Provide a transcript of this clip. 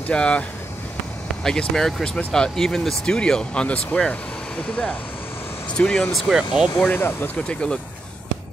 I guess Merry Christmas. Even the studio on the square. Look at that. Studio on the square, all boarded up. Let's go take a look.